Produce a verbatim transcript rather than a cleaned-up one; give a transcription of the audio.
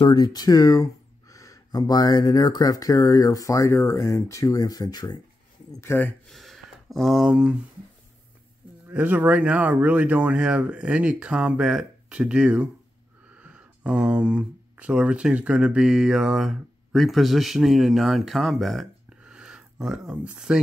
thirty-two. I'm buying an aircraft carrier, fighter, and two infantry. Okay. Um, as of right now, I really don't have any combat to do. Um, so everything's gonna be, uh, repositioning and non-combat. I, I'm thinking.